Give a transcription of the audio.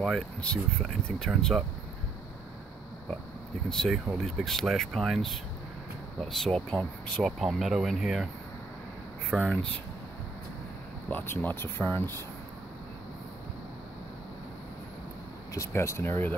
Quiet and see if anything turns up. But you can see all these big slash pines, a lot of saw palmetto in here, ferns, lots and lots of ferns. Just past an area that